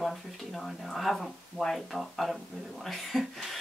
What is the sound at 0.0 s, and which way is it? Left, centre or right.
Speech, centre.